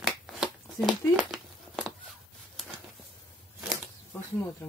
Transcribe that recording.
Цветы. Посмотрим.